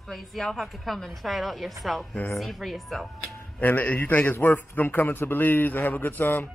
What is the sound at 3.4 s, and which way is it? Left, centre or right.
A man's voice, left.